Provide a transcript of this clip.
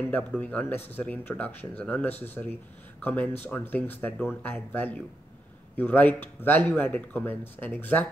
End up doing unnecessary introductions and unnecessary comments on things that don't add value. You write value-added comments and exactly.